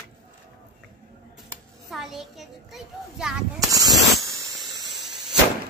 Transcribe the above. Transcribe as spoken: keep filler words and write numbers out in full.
साले के जूते क्यों जाते।